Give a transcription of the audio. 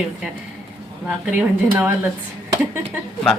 भाकरी म्हणजे नवालच.